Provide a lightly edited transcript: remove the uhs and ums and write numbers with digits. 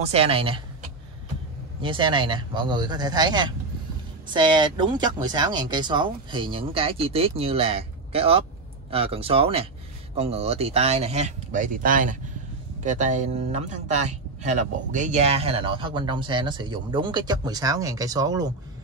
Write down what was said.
Con xe này nè, như xe này nè, mọi người có thể thấy ha, xe đúng chất 16.000 cây số thì những cái chi tiết như là cái ốp cần số nè, con ngựa tì tay nè ha, bệ tì tay nè, cái tay nắm thắng tay, hay là bộ ghế da, hay là nội thất bên trong xe, nó sử dụng đúng cái chất 16.000 cây số luôn.